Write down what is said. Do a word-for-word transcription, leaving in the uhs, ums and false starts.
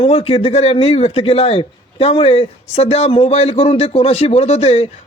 अमोल कीर्तीकर यांनी व्यक्त केला आहे. त्यामुळे सध्या मोबाईल करून ते कोणाशी बोलत होते?